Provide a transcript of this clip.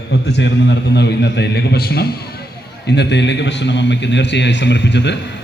ഒത്തുചേർന്ന് നടത്തുന്ന ഇന്നത്തെ ലഘുഭക്ഷണം. ഇന്നത്തെ ലഘുഭക്ഷണം അമ്മയ്ക്ക് നേർച്ചയായി സമർപ്പിച്ചത്.